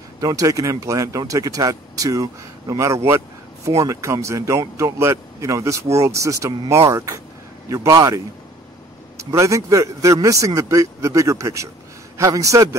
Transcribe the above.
Don't take an implant. Don't take a tattoo, no matter what form it comes in. Don't let, this world system mark your body. But I think they're missing the bigger picture. Having said